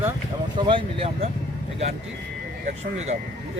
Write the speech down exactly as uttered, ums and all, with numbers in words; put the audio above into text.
এবং সবাই মিলে আমরা এই গানটি একসঙ্গে গাবো।